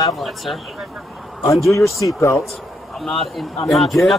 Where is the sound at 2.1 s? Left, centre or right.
Left.